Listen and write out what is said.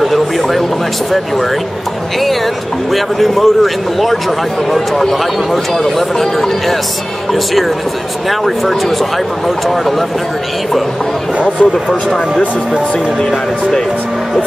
That'll be available next February. And we have a new motor in the larger Hypermotard. The Hypermotard 1100S is here, and it's now referred to as a Hypermotard 1100 Evo. Also the first time this has been seen in the United States. It's